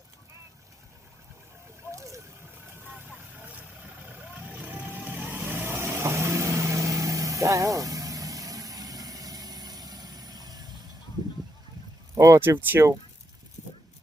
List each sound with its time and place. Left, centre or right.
1.9 s slosh: right
4.5 s vehicle: right
12.1 s a sound: right
12.4 s speech: right